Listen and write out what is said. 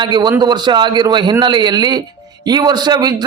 ಒಂದು ವರ್ಷ ಆಗಿರುವ ಹಿನ್ನೆಲೆಯಲ್ಲಿ ಈ ವರ್ಷ.